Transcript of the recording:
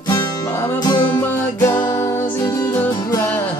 Mama put my guns into the ground.